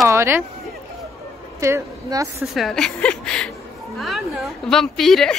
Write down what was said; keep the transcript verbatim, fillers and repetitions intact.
Hora. Nossa Senhora. Ah, não. Vampira.